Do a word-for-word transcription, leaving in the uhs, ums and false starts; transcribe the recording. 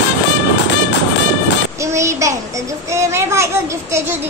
ये मेरी बहन का गिफ्ट है, ये मेरे भाई का गिफ्ट है जो।